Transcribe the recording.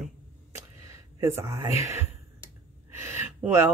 His eye. Well,